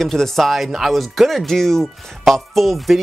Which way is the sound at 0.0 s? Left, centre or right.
Centre.